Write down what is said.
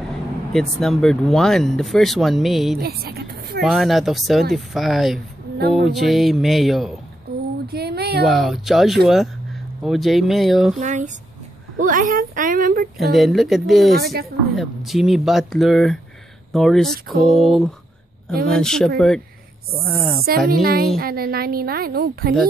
It's numbered 1. The first one made. Yes, I got the first. 1 out of 75. OJ Mayo. OJ Mayo. Wow, Joshua. OJ Mayo. Nice. Oh, I remember. And then look at this. Yep, Jimmy Butler, Norris Cole, Iman Shumpert. Wow, 79 Panini. Out of 99. Oh, Panini.